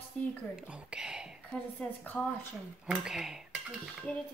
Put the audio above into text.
Secret. Okay. Because it says caution. Okay. We hit it.